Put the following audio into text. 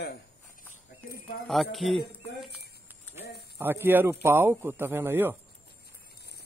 Aqui era o palco, tá vendo aí, ó?